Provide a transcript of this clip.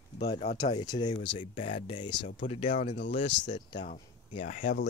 But I'll tell you, today was a bad day. So put it down in the list that, yeah, heavily.